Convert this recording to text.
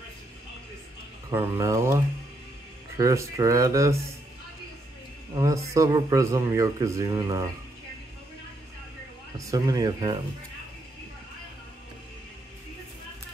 Carmella, Trish Stratus, and a Silver Prism Yokozuna. So many of him.